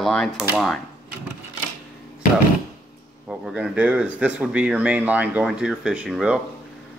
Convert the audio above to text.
Line to line. So what we're going to do is this would be your main line going to your fishing reel.